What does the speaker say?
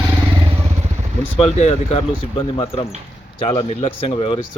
Municipality అధికారులు, సిబ్బంది మాత్రం చాలా నిర్లక్ష్యంగా వ్యవహరిస్తున్నారు.